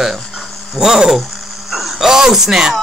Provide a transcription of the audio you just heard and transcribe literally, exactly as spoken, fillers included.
Whoa! Oh, snap!